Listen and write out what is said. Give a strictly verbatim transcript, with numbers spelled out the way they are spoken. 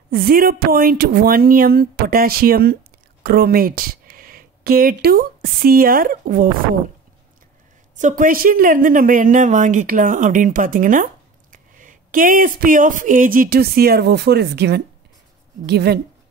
Zero point one M potassium chromate K two C R O four. So கொஷின்லேருந்து நம்ம என்ன வாங்கிக்கலாம் அப்படின்னு பார்த்தீங்கன்னா, K S P of A G two C R O four is given given.